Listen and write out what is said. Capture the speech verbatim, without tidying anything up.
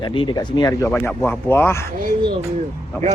Jadi dekat sini ada jual banyak buah-buah.